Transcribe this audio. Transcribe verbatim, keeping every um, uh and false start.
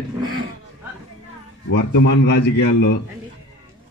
వర్తమాన రాజకీయాల్లో.